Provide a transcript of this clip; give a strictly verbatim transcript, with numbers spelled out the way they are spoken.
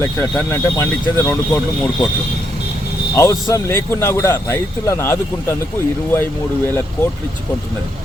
లక్షల టన్నులు అంటే పండించేది రెండు కోట్లు, మూడు కోట్లు. అవసరం లేకున్నా కూడా రైతులను ఆదుకుంటందుకు ఇరవై మూడు వేల కోట్లు ఇచ్చుకుంటున్నది.